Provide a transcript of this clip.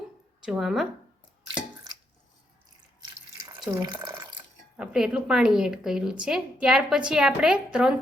જો આમાં જો આપણે એટલું પાણી એડ કર્યું છે. ત્યાર પછી આપણે 3.